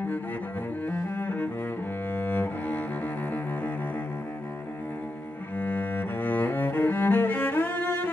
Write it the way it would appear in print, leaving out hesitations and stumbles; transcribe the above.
(no speech)